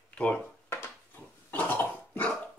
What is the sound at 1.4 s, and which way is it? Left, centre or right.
Cough, left.